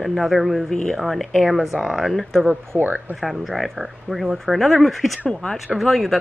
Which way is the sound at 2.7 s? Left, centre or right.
Right.